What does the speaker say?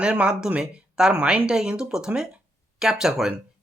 মাধ্যমে তার মাইন্ডটাকে কিন্তু প্রথমে ক্যাপচার করেন।